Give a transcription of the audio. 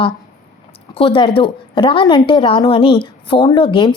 కుదరదు, రానంటే రాను అని ఫోన్లో గేమ్స్.